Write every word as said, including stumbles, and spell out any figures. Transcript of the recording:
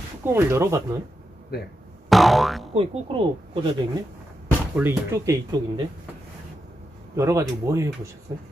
뚜껑을 열어봤나요? 네. 뚜껑이 거꾸로 꽂아져 있네? 원래 이쪽 게 이쪽인데? 열어가지고 뭐 해보셨어요?